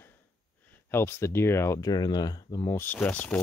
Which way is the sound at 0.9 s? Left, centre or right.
Left.